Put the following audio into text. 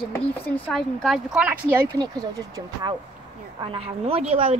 And leaves inside, and guys, we can't actually open it because it'll just jump out. Yeah. And I have no idea where it